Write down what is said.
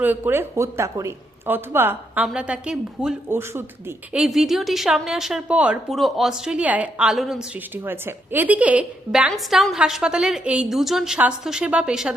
প্রয়োগ করে হত্যা করি, অথবা আমরা তাকে ভুল ওষুধ দিই। এই ভিডিওটি সামনে আসার পর পুরো অস্ট্রেলিয়ায় আলোড়ন সৃষ্টি হয়েছে। এদিকে ব্যাংকসটাউন হাসপাতালের এই দুজন স্বাস্থ্যসেবা পেশাদার।